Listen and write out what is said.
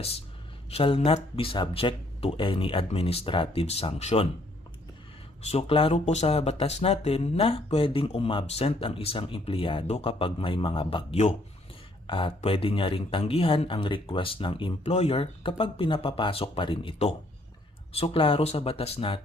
Shall not be subject to any administrative sanction. So klaro po sa batas natin na pwedeng umabsent ang isang empleyado kapag may mga bagyo. At pwede niya ring tanggihan ang request ng employer kapag pinapapasok pa rin ito. So klaro sa batas natin.